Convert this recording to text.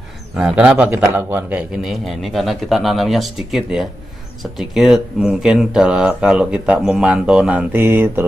Nah, kenapa kita lakukan kayak gini? Ya, ini karena kita nanamnya sedikit ya, sedikit mungkin kalau kita memantau nanti.